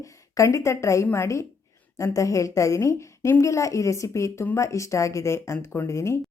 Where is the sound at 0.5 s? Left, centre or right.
Left.